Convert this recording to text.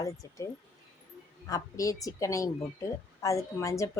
தாளிச்சிட்டு அப்படியே சிக்கனையும் போட்டு அதுக்கு மஞ்சள்.